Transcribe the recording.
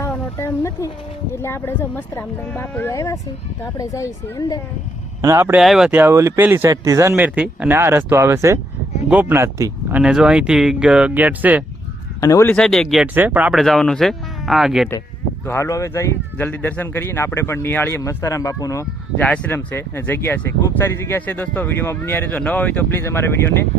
જવાનો ટાઈમ નથી, એટલે આપણે જો મસ્તરામ બાપુ આવ્યા છીએ તો આપણે જઈએ છીએ અંદર. અને આપણે આવ્યા ત્યાં ઓલી પેલી સાઈડથી જનમેરથી, અને આ રસ્તો આવે છે ગોપનાથથી. અને જો અહીંથી ગેટ છે અને ઓલી સાઈડ એક ગેટ છે, પણ આપણે જવાનું છે આ ગેટે. તો હાલો હવે જઈ જલ્દી દર્શન કરીએ અને આપણે પણ નિહાળીએ મસ્તરામ બાપુનો જે આશ્રમ છે અને જગ્યા છે. ખૂબ સારી જગ્યા છે દોસ્તો. વિડીયોમાં બન્યા રહેજો. નવા હોય તો પ્લીઝ અમારા વિડીયોને.